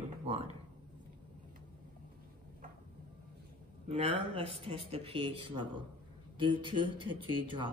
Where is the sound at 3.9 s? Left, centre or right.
Centre.